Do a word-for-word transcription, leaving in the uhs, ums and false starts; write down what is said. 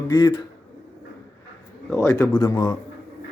Обід. Давайте будемо.